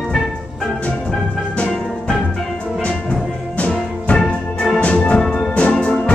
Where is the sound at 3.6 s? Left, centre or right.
Left.